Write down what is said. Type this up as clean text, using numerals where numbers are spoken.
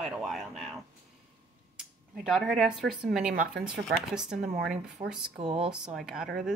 Quite a while now. My daughter had asked for some mini muffins for breakfast in the morning before school, so I got her